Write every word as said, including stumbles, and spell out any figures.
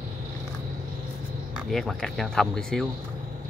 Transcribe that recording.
Vét mà cắt cho nó thông tí xíu.